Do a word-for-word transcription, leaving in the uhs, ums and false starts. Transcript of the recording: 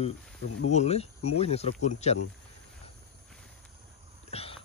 រំដួលនេះមួយនិងស្រុកគុនចិន។